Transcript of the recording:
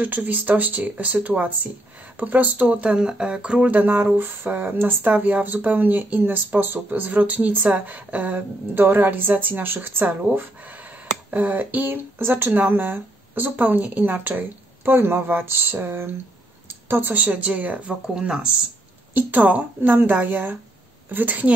Rzeczywistości sytuacji. Po prostu ten król denarów nastawia w zupełnie inny sposób zwrotnicę do realizacji naszych celów i zaczynamy zupełnie inaczej pojmować to, co się dzieje wokół nas. I to nam daje wytchnienie.